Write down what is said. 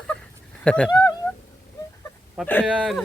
Patay yan.